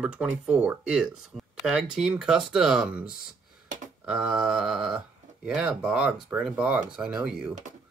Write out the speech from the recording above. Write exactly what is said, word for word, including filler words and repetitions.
Number twenty-four is Tag Team Customs. Uh, yeah, Boggs, Brandon Boggs, I know you.